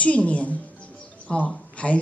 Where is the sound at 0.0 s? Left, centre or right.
Left.